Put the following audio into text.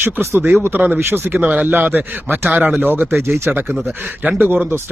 യേശുക്രിസ്തു ദൈവപുത്രനെന്ന് വിശ്വസിക്കുന്നവനല്ലാതെ മറ്റാരാണ് ലോകത്തെ ജയിച്ചടക്കുന്നത്? 2 കൊരിന്ത്യർ.